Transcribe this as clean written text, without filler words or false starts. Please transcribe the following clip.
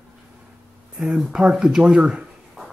and park the jointer.